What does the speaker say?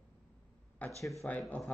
A shapefile of